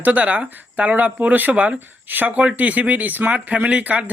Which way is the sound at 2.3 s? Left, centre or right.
Right.